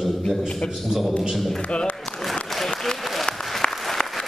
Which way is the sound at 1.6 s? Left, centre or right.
Left.